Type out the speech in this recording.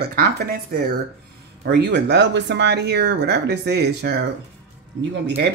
Confidence there. Or you in love with somebody here, whatever this is, child. You gonna be happy.